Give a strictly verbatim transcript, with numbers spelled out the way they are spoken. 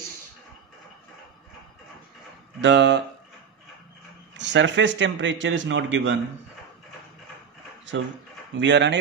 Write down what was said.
The surface temperature is not given, so we are unable.